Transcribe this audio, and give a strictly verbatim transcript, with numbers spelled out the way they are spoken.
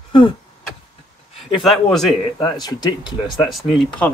If that was it, that's ridiculous. That's nearly punched.